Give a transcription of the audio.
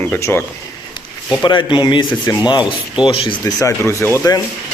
Бичок. В попередньому місяці мав 160, друзі, один.